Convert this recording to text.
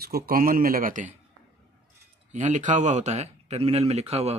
इसको कॉमन में लगाते हैं। यहाँ लिखा हुआ होता है, टर्मिनल में लिखा हुआ।